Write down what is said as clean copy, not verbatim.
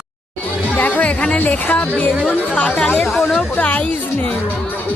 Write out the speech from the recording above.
দেখো এখানে লেখা বেলুন ফাটালে কোনো প্রাইজ নেই।